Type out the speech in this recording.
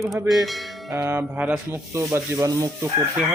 কীভাবে ভাইরাস মুক্ত বা জীবাণুমুক্ত করতে হয়।